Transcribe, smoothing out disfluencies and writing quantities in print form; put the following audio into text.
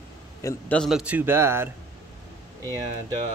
It doesn't look too bad. And